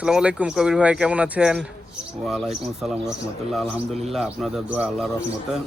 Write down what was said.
আসসালামু আলাইকুম কবির ভাই, কেমন আছেন? ওয়ালাইকুম আসসালাম রহমতুল্লাহ। আলহামদুলিল্লাহ, আপনাদের দোয়া আল্লাহর রহমতে।